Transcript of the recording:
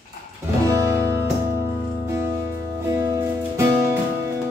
(no speech)